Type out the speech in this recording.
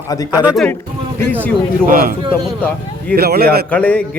ಅಧಿಕಾರಿಗಳು ಟಿಸಿಯು ಇರುವ ಸುತ್ತಮುತ್ತ ಈ ರೀತಿಯ ಕಳೆ.